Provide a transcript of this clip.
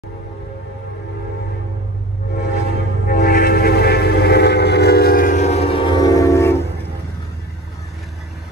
(no speech)